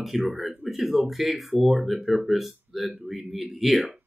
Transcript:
kilohertz, which is okay for the purpose that we need here.